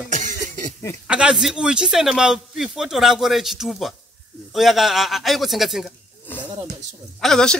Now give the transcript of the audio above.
Akazi uyu chisenda mafoto rako rechitupa. Uyu aingotsenga tsenga. Akazosvika.